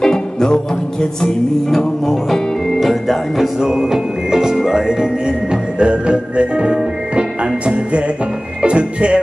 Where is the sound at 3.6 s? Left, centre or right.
Centre.